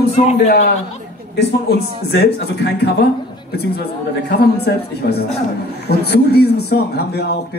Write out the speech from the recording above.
Song, der ist von uns selbst, also kein Cover, beziehungsweise oder wir covern uns selbst, ich weiß es nicht. Und zu diesem Song haben wir auch